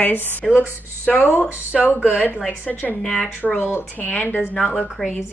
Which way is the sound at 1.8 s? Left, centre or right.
Right.